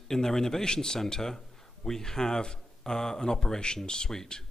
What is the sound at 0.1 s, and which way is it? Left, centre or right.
A man's voice, centre.